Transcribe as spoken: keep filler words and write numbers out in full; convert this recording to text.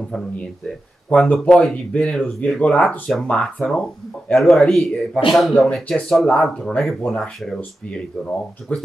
Non fanno niente. Quando poi gli viene lo svirgolato si ammazzano, e allora lì, eh, passando da un eccesso all'altro, non è che può nascere lo spirito, no? Cioè, questo.